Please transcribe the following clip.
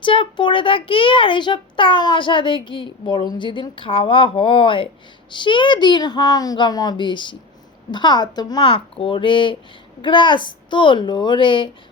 চুপচাপ পড়ে থাকি আর এইসব তামাশা দেখি। বরং যেদিন খাওয়া হয় সেদিন হাঙ্গামা বেশি। ভাত মা করে, গ্রাস তোলো রে।